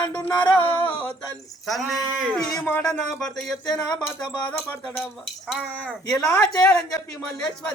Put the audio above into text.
అంటున్నారో తల్లి. తల్లి. ఈ మాట నా భర్త చెప్తే నా భర్త బాధపడతాడవ్వ. ఎలా చేయాలని చెప్పి మల్లేశ్వరి.